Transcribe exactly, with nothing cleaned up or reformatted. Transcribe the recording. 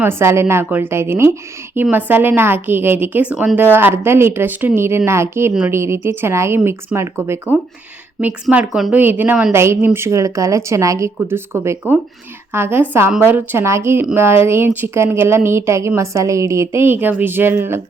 ಮಸಾಲೆನ ಹಾಕ್ಕೊಳ್ತಾ ಇದ್ದೀನಿ. ಈ ಮಸಾಲೆನ ಹಾಕಿ ಈಗ ಇದಕ್ಕೆ ಒಂದು ಅರ್ಧ ಲೀಟ್ರಷ್ಟು ನೀರನ್ನು ಹಾಕಿ ನೋಡಿ, ಈ ರೀತಿ ಚೆನ್ನಾಗಿ ಮಿಕ್ಸ್ ಮಾಡ್ಕೋಬೇಕು. ಮಿಕ್ಸ್ ಮಾಡಿಕೊಂಡು ಇದನ್ನು ಒಂದು ಐದು ನಿಮಿಷಗಳ ಕಾಲ ಚೆನ್ನಾಗಿ ಕುದಿಸ್ಕೋಬೇಕು. ಆಗ ಸಾಂಬಾರು ಚೆನ್ನಾಗಿ ಏನು ಚಿಕನ್ಗೆಲ್ಲ ನೀಟಾಗಿ ಮಸಾಲೆ ಹಿಡಿಯುತ್ತೆ. ಈಗ ವಿಷಲ್.